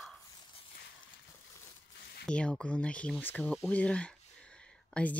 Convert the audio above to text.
Я около Нахимовского озера, а здесь